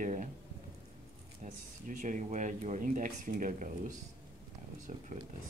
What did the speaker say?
Here, that's usually where your index finger goes. I also put the